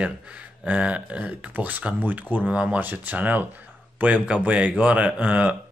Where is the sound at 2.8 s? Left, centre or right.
Right.